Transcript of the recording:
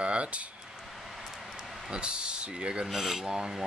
Let's see, I got another long